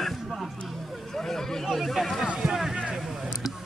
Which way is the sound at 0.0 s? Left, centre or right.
Centre.